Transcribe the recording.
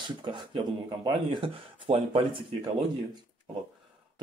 Ошибка, я думаю, компании в плане политики экологии. Вот.